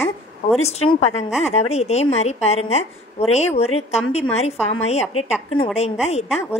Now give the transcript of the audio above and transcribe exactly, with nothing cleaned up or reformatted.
ஒரு ஸ்ட்ரிங் பதங்க. அதாவது இதே மாதிரி பாருங்கள், ஒரே ஒரு கம்பி மாதிரி ஃபார்ம் ஆகி அப்படியே டக்குன்னு உடையுங்க. இதுதான் ஒரு.